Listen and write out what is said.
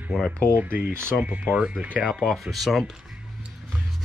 When I pulled the sump apart, the cap off the sump,